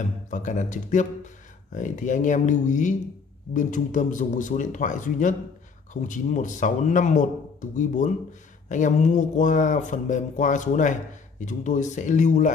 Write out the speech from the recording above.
Và cài đặt trực tiếp. Đấy, thì anh em lưu ý bên trung tâm dùng cái số điện thoại duy nhất 091651 4. Anh em mua qua phần mềm qua số này thì chúng tôi sẽ lưu lại.